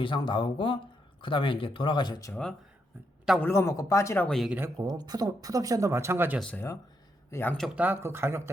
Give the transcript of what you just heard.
이상 나오고 그 다음에 이제 돌아가셨죠. 딱 울거먹고 빠지라고 얘기를 했고 풋옵션도 마찬가지였어요. 양쪽 다 그 가격대.